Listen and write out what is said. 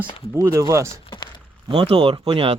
Буде у вас мотор, понятно.